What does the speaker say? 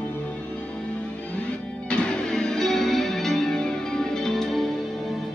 (no speech)